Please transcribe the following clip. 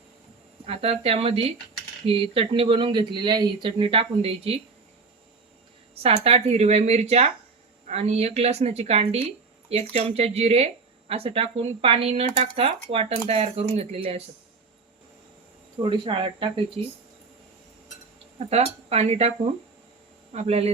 आता त्यामध्ये ही चटणी बनवून घेतलेली आहे, ही चटणी टाकून द्यायची. 7-8 हिरव्या मिरच्या आणि एक लसणाची कांडी, एक चमचा जिरे असं टाकून पाणी न टाकता वाटण तयार करून घेतलेले आहे. असं थोडीशी हळद टाकायची. आता पाणी टाकून आपल्याला.